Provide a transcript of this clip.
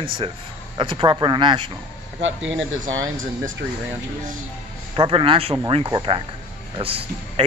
That's a Proper International. I got Dana Designs and Mystery Ranches. Proper International Marine Corps pack. That's